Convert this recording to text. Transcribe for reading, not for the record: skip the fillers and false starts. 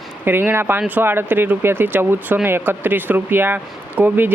રીંગણા 538 રૂપિયાથી 1431 રૂપિયા. કોબીજ.